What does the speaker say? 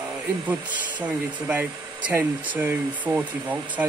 Inputs, I think it's about 10 to 40 volts. So